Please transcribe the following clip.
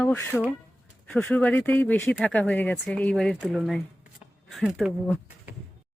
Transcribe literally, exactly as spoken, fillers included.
অবশ্য শ্বশুরবাড়িতেই বেশি থাকা হয়ে গেছে এই বাড়ির তুলনায়, তবুও।